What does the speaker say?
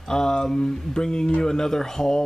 Bringing you another haul.